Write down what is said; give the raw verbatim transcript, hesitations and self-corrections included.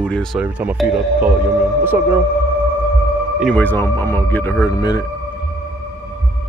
Is, so every time I feed her, I call it Yum Yum. What's up, girl? Anyways, um, I'm gonna get to her in a minute.